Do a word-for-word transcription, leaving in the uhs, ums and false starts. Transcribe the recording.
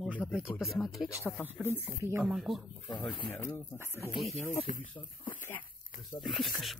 Можно пойти посмотреть, что там. В принципе, я могу посмотреть. Опля. Кошмар.